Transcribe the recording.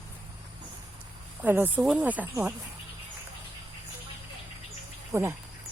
ข่อยเราซูนมาจากหมด คุณน่ะ